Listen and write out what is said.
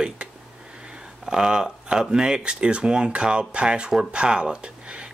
Week. Up next is one called Password Pilot.